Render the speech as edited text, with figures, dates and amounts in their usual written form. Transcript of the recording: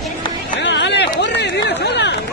Venga, dale, corre, dile sola.